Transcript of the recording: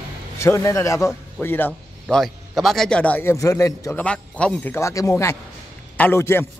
Sơn lên là đẹp thôi, có gì đâu. Rồi, các bác hãy chờ đợi em sơn lên cho các bác, không thì các bác cứ mua ngay. Alo cho em.